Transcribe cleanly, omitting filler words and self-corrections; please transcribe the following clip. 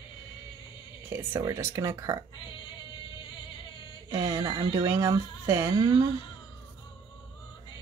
Okay, so we're just gonna cut, and I'm doing them thin.